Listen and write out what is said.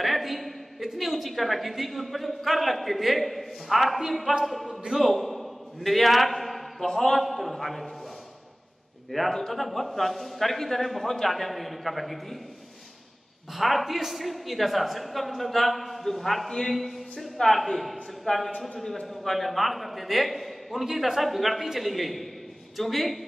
दरें थी इतनी ऊंची कर रखी थी कि उन पर जो कर लगते थे, भारतीय वस्त्र उद्योग निर्यात बहुत प्रभावित हुआ। निर्यात होता था बहुत प्रभावित, कर की दरें बहुत ज्यादा अंग्रेजों ने कर रखी थी। भारतीय शिल्प की दशा, शिल्प का मतलब था जो भारतीय शिल्पकार थे, शिल्पकार जो छोटी छोटी वस्तुओं का निर्माण करते थे, उनकी दशा बिगड़ती चली गई, क्योंकि।